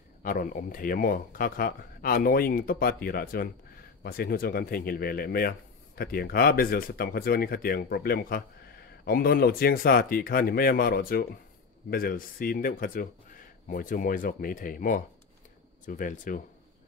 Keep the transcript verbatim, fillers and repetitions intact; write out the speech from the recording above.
Aron om theia mo kha kha a annoying topa tira chuan ma se hnu chuan kan thei ngil ve le mai a. Khatiang kha bezel sa tam kha chuan khatiang problem kha om don lo chiang sa ti kha ni mai ama ro chu bezel sin deuh kha chu moi chu moi zawk mai thei mo chu vel chu.